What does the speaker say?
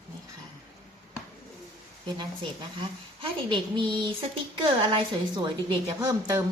นี่ค่ะ เป็นอันเสร็จนะคะ ถ้าเด็กๆมีสติกเกอร์อะไรสวยๆ เด็กๆจะเพิ่มเติม